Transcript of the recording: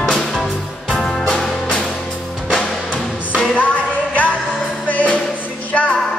Said I ain't got no fancy job.